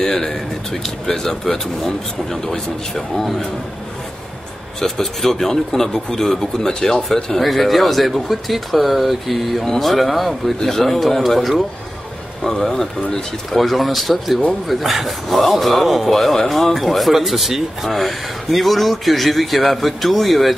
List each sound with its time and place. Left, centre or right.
0.0 s a sound: centre
1.0 s speech: centre
4.7 s speech: centre
7.4 s speech: centre
12.6 s speech: centre